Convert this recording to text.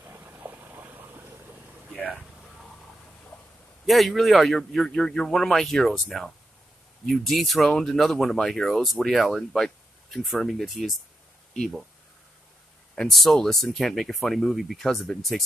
Yeah. Yeah, you really are. You're one of my heroes now. You dethroned another one of my heroes, Woody Allen, by confirming that he is evil and soulless and can't make a funny movie because of it and takes